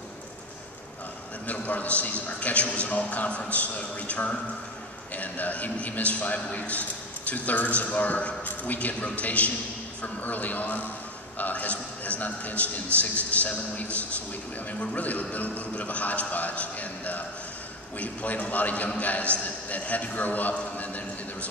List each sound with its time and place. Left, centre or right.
1.5 s a man's voice: left